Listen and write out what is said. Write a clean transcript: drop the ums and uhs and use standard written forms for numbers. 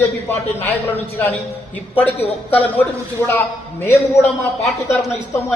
BJP party నాయకుల నుంచి కానీ ఇప్పటికీ ఒక్కల నోటి నుంచి కూడా మేము కూడా మా పార్టీ తరఫున ఇస్తాము.